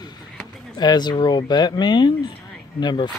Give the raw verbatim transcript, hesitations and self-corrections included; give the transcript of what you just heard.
Azrael Batman, number